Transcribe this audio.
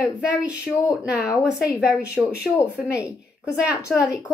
Very short now. I say very short, short for me, because I actually had it cut.